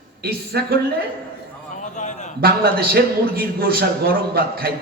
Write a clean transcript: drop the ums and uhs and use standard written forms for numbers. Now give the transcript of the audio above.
ইচ্ছা করলে বাংলাদেশের মুরগির গোশ আর গরম ভাত খাই।